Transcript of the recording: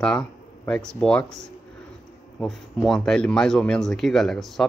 Tá? O Xbox. Vou montar ele mais ou menos aqui, galera, só